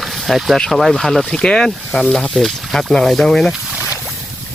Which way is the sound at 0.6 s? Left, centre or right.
Centre.